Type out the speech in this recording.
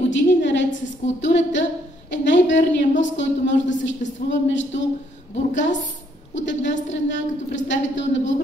Години наред с културата е най-верният мост, който може да съществува между Бургас от една страна като представител на